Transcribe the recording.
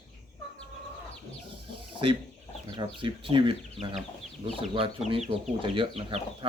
10นะครับ10ชีวิตนะครับ รู้สึกว่าชุดนี้ตัวผู้จะเยอะนะครับถ้า